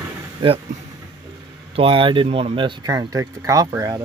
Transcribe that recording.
Yep. That's why I didn't want to mess with trying to take the copper out